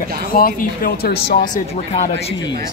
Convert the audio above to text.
Coffee filter sausage ricotta cheese.